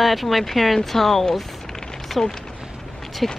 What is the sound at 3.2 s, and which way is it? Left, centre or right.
Speech, centre.